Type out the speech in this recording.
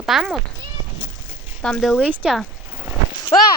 Там от. Там, де листя. А!